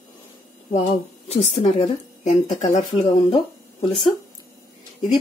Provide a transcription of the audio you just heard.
Wow, చూస్తున్నారు కదా ఎంత కలర్ఫుల్గా ఉందో పులుసు. ఇది.